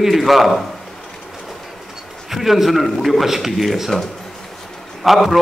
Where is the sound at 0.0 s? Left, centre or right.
Centre.